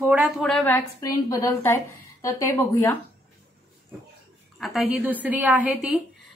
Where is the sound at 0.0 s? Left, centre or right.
Centre.